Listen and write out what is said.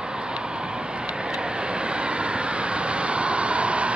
(no speech)